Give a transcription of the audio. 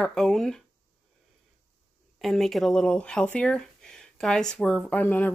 Our own and make it a little healthier. Guys, I'm gonna